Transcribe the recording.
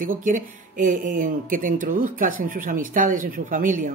Quiere que te introduzcas en sus amistades, en su familia.